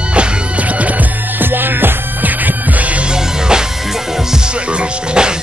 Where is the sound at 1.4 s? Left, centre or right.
Right.